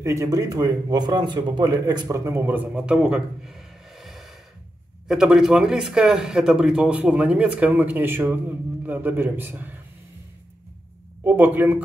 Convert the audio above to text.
Эти бритвы во Францию попали экспортным образом. От того, как эта бритва английская, эта бритва условно немецкая, но мы к ней еще доберемся. Оба клинка.